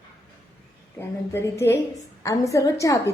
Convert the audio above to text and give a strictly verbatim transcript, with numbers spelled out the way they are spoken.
त्यानंतर इथे आम्ही सर्व चहा पितो.